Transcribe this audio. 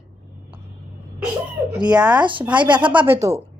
রিয়াস ভাই ব্যথা পাবে তো।